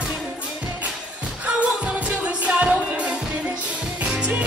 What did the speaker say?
I want to do is start over and finish.